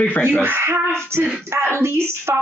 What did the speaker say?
Big franchise. You have to at least follow.